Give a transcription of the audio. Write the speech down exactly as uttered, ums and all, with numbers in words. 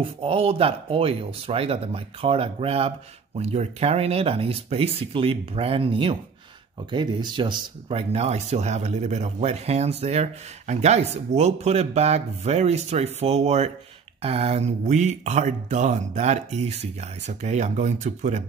All that oils, right, that the micarta grab when you're carrying it, and it's basically brand new. Okay, this just right now, I still have a little bit of wet hands there. And guys, we'll put it back very straightforward, and we are done. That easy, guys. Okay, I'm going to put it